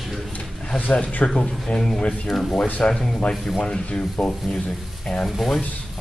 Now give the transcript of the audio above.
Has that trickled in with your voice acting, like you wanted to do both music and voice?